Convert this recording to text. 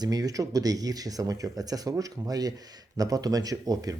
Змійовичок буде гірший самотьок, а ця сорочка має набагато менший опір.